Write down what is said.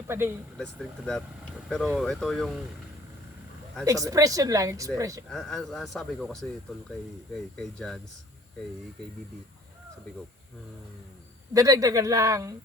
Pa di. Let's drink to that. Pero ito yung Expression lang, expression. Hindi, ang sabi ko kasi tol kay Jans, kay Bibi. Sabi ko, Dadagdagan lang.